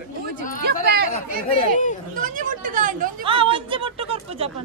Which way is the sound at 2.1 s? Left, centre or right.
Right.